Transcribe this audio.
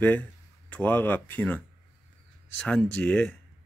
도화가 피는 산지에.